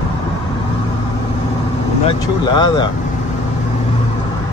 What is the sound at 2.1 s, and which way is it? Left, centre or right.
Speech, centre.